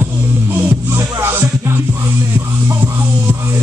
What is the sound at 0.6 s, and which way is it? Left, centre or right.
Music, right.